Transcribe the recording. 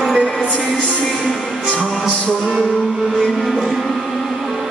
你只是沉睡了。